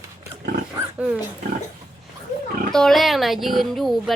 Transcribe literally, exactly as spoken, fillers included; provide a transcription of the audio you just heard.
อืม ตอนแรกนะยืนอยู่